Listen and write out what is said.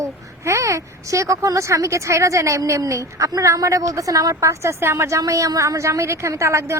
হ্যাঁ, সে কখনো স্বামীকে ছাইরা যায় না এমনি এমনি। আপনারা আমারে বলতেছেন আমার পাস্ট আছে, আমার জামাই, আমার জামাই রেখে আমি তালাক দেওয়া।